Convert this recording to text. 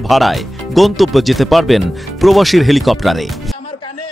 ভাড়ায় গন্তব্য যেতে পারবেন প্রবাসীর হেলিকপ্টারে।